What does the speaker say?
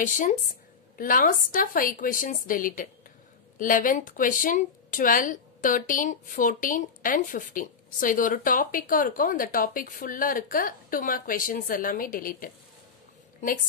Questions லாஸ்டா 5 questions deleted. 11th question, 12, 13, 14 and 15. So இது ஒரு டாபிக்கா இருக்கும். அந்த டாபிக் ஃபுல்லா இருக்க 2 மார்க் கொஷின்ஸ் எல்லாமே டெலிட்டட். நெக்ஸ்ட்.